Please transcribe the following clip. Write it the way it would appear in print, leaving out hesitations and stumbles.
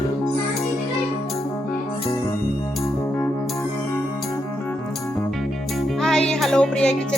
Hi, hello, Priya kitchen.